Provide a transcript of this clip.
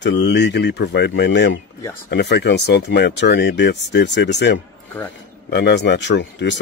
To legally provide my name. Yes. And if I consult my attorney, they'd say the same. Correct. And that's not true. Do you